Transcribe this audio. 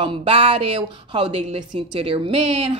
Combative, how they listen to their men,